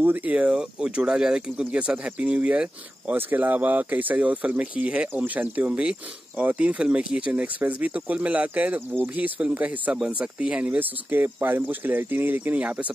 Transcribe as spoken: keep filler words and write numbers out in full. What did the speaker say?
जोड़ा जा रहा है क्योंकि उनके साथ happy new year और इसके अलावा कई सारी और फिल्में की है, ओम शांति ओम भी, और तीन फिल्में की है, चेन्नई एक्सप्रेस भी। तो कुल मिलाकर वो भी इस फिल्म का हिस्सा बन सकती है। एनीवेज उसके बारे में कुछ क्लैरिटी नहीं, लेकिन यहाँ पे सब।